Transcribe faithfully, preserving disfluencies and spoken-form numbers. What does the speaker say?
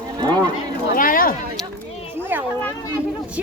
อะไรแล้ว